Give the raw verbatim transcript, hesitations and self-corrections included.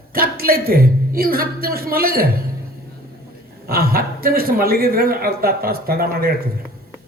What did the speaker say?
ಕತ್ಲೈತೆ, ಇನ್ನು ಹತ್ತು ನಿಮಿಷ ಮಲಗ. ಆ ಹತ್ತು ನಿಮಿಷ ಮಲಗಿದ್ರೆ ಅಂದ್ರೆ ಅರ್ಧ ತಾಸು ತಡ ಮಾಡಿ ಹೇಳ್ತದೆ.